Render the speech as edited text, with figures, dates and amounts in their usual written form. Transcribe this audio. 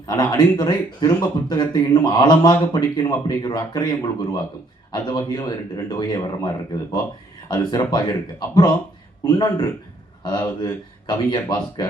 ஆனால் அணிந்துரை திரும்ப புத்தகத்தை இன்னும் ஆழமாக படிக்கணும் அப்படிங்கிற ஒரு அக்கறையை உங்களுக்கு உருவாக்கும். அந்த வகையிலும் அது ரெண்டு வகையாக வர்ற மாதிரி இருக்குது. இப்போ அது சிறப்பாக இருக்குது. அப்புறம் இன்னொன்று, அதாவது கவிஞர் பாஸ்கர்.